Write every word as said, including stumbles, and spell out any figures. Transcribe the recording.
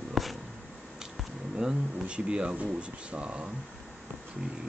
그러면 오십이하고 오십사 풀이.